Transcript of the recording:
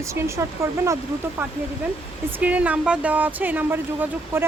Screenshot করবেন আর দ্রুত পাঠিয়ে দিবেন। স্ক্রিনে নাম্বার দেওয়া আছে, এই নাম্বারে যোগাযোগ করে।